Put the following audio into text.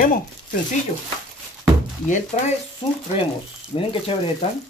Remo, sencillo. Y él trae sus remos. Miren qué chéveres están.